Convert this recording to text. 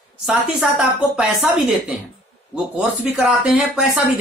साथ ही साथ आपको पैसा भी देते हैं, वो कोर्स भी कराते हैं, पैसा भी।